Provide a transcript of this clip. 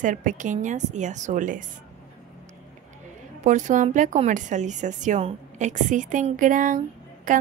Ser pequeñas y azules. Por su amplia comercialización, existen gran